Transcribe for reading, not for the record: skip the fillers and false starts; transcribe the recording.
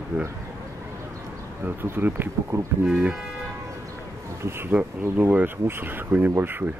Да, тут рыбки покрупнее. Тут сюда задувает мусор такой небольшой.